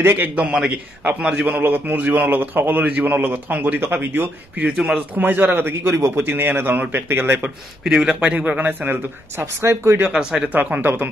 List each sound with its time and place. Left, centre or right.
0.1 s a man's voice: right
4.6 s a man's voice: centre
5.2 s a man's voice: right
7.9 s a man's voice: centre
9.4 s speech: right
10.0 s speech: centre
10.5 s a man's voice: right